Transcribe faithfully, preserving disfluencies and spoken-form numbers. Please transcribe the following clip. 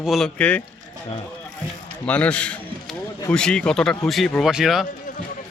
উপলক্ষে মানুষ খুশি, কতটা খুশি প্রবাসীরা।